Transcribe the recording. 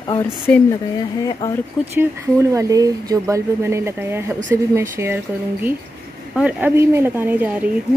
और सेम लगाया है। और कुछ फूल वाले जो बल्ब मैंने लगाया है उसे भी मैं शेयर करूँगी। और अभी मैं लगाने जा रही हूँ।